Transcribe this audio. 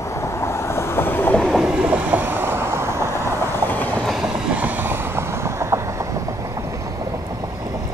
(no speech)